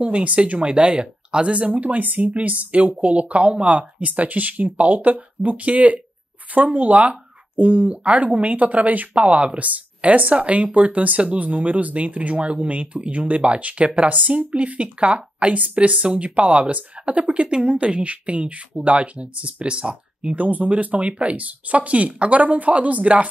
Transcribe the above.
Convencer de uma ideia, às vezes é muito mais simples eu colocar uma estatística em pauta do que formular um argumento através de palavras. Essa é a importância dos números dentro de um argumento e de um debate, que é para simplificar a expressão de palavras. Até porque tem muita gente que tem dificuldade, né, de se expressar. Então os números estão aí para isso. Só que agora vamos falar dos gráficos.